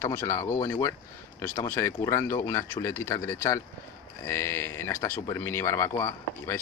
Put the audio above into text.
Estamos en la Go Anywhere, nos estamos currando unas chuletitas de lechal en esta super mini barbacoa y vais.